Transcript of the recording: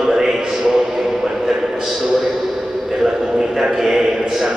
Da lei svolto in qualità di pastore per la comunità che è in San